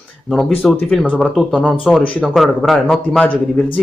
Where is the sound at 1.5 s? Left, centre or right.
Centre.